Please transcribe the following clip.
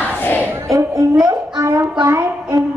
In English, I am fine. In